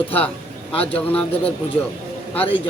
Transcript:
আর জগন্নাথ দেবের পুজো। আর এই।